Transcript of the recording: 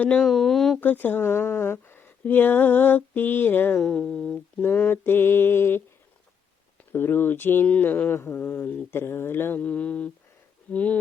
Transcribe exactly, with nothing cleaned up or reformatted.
नौकसा व्यक्तिरत्नते वृजिन्नहन्त्रलं.